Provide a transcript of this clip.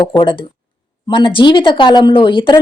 కూడదు. మన జీవిత కాలంలో ఇతరుల.